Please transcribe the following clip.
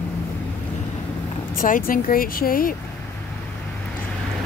Outside's in great shape.